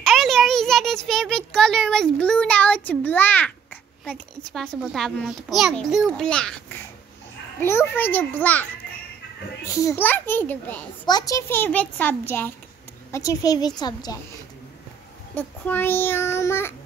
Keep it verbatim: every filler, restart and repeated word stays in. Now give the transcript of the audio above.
Earlier he said his favorite color was blue, now it's black. But it's possible to have multiple. Yeah, blue, black. Blue for the black. Black is the best. What's your favorite subject? What's your favorite subject? The aquarium.